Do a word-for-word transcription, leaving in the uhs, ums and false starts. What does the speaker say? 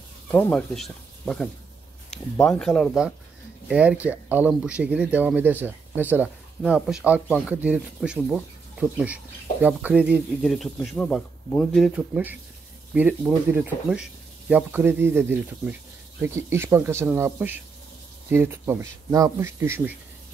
Tamam mı arkadaşlar? Bakın bankalarda eğer ki alım bu şekilde devam ederse, mesela ne yapmış? Akbank'ı diri tutmuş mu bu? Tutmuş. Yapı Kredi'yi diri tutmuş mu? Bak bunu diri tutmuş. Bir, bunu diri tutmuş. Yapı Kredi'yi de diri tutmuş. Peki İş Bankası'nı ne yapmış? Diri tutmamış. Ne yapmış? Düşmüş.